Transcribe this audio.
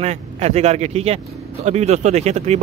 है ऐसे करके, ठीक है। तो अभी भी दोस्तों देखें तकरीबन।